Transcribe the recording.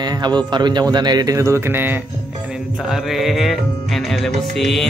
Abu Parvin Jamudhan editing re dub kene. Nentare, en ele bu scene.